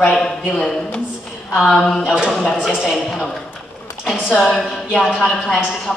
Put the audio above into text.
Great villains. I was talking about this yesterday in the panel. And so, yeah, I kind of planted a couple.